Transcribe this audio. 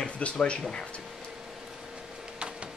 For this device, you don't have to.